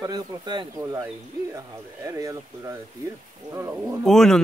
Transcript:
Por la India, a ver, ella los podrá decir. Solo uno. Uno.